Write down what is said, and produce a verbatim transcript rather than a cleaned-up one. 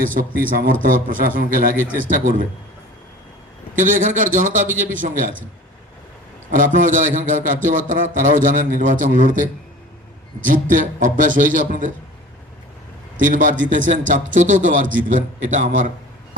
শক্তি সামর্থ্য প্রশাসনকে লাগিয়ে চেষ্টা করবে, কিন্তু এখানকার জনতা বিজেপির সঙ্গে আছে। আর আপনারা যারা এখানকার কার্যকর্তারা, তারাও জানেন নির্বাচন লড়তে জিততে অভ্যাস হয়েছে আপনাদের। তিনবার জিতেছেন, চার চতুর্থবার জিতবেন, এটা আমার।